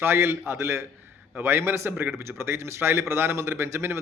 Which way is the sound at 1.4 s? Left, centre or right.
Right.